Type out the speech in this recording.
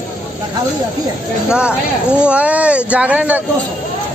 ना वो है जागरण।